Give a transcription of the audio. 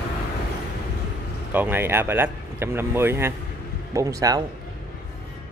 Con này Abarth 150 ha, 46.